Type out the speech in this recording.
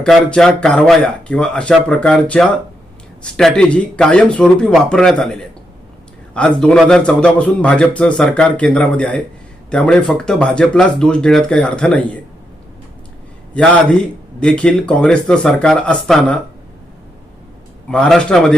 प्रकारच्या कारवाया किंवा अशा प्रकारच्या स्ट्रॅटेजी कायमस्वरूपी वापरण्यात आलेल्या आहेत. आज 2014पासून भाजपचं सरकार केंद्रामध्ये आहे, त्यामुळे फक्त भाजपलाच दोष देण्यात काही अर्थ नाही आहे. याआधी देखील काँग्रेसचं सरकार असताना महाराष्ट्रामध्ये.